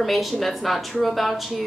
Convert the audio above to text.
Information that's not true about you.